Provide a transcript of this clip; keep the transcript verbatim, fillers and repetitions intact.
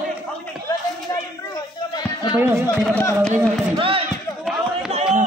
Ano ba yun? Tira pa talaga yun.